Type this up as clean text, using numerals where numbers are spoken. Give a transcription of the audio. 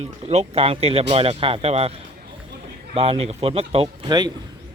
ลงกลางเต็นท์เรียบร้อยแล้วค่ะ แต่ว่า บ้านนี่ก็ฝนมาตกเฮ้ย